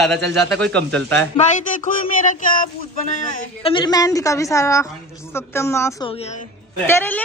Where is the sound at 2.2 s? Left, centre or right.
Left.